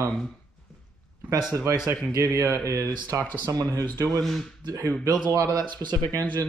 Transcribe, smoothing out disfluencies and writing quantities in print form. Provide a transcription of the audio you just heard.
Best advice I can give you is talk to someone who builds a lot of that specific engine.